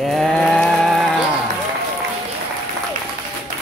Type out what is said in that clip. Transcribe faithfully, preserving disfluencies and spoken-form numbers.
Yeah.